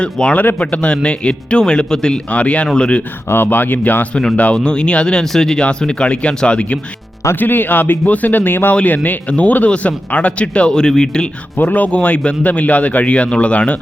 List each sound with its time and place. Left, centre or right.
0.0 s a man's voice: centre
3.2 s speech: left
4.5 s a man's voice: centre
7.3 s a man's voice: left; by 11.3 s centre
11.5 s a man's voice: left